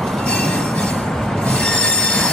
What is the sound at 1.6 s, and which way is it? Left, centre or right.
Train wheels squealing, centre.